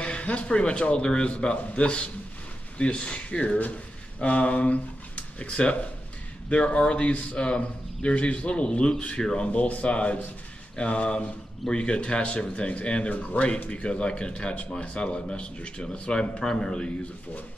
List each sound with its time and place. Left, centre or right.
0.0 s speech: left